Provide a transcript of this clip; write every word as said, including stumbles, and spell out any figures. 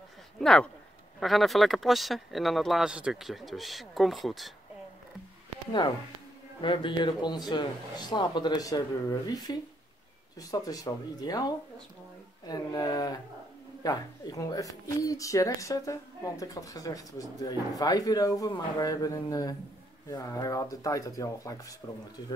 Nou, we gaan even lekker plassen en dan het laatste stukje. Dus kom goed. Nou, we hebben hier op onze slaapadres hebben we wifi. Dus dat is wel ideaal. Dat is mooi. En uh, ja, ik moet even ietsje recht zetten. Want ik had gezegd we deden vijf uur over. Maar we hebben een, uh, ja, hij had de tijd had hij al gelijk versprongen. Dus we